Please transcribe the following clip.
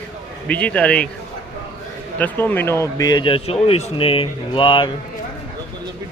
બીજી તારીખ 10મો મહિનો 2024ને વાર.